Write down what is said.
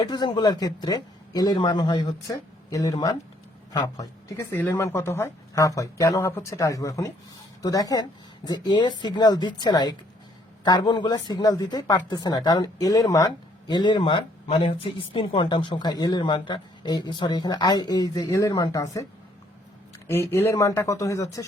Hydrogen গুলার ক্ষেত্রে এল এর মান হয় হচ্ছে, এল এর মান হাফ হয়, ঠিক আছে? এল এর মান কত হয়? হাফ হয়। কেন হাফ হচ্ছে এটা আসবো এখনই। তো দেখেন যে এ সিগন্যাল দিচ্ছে না, কার্বন গুলা সিগন্যাল দিতেই পারতেছে না, কারণ এল এর মান মানে হচ্ছে স্পিন কোয়ান্টাম সংখ্যা, এল এর মানটা, এই সরি, এখানে আই, এই যে এল এর মানটা আছে, এই এল এর মানটা কত হয়ে যাচ্ছে?